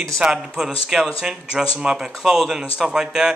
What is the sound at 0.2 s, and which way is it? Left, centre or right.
Speech, centre.